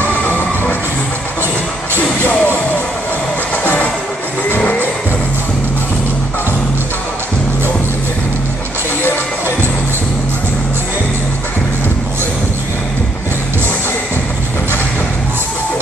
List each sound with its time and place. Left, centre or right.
0.0 s music: left
2.0 s music: left
3.6 s music: left